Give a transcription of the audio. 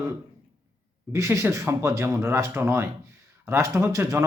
বিশেষের সম্পদ যেমন রাষ্ট্র নয়। রাষ্ট্র হচ্ছে।